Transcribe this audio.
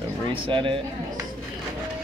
So reset it.